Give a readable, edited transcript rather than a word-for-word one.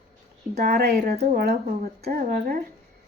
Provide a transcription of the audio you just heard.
ದಾರ ಇರೋದು ಒಳಗೆ ಹೋಗುತ್ತೆ. ಅವಾಗ.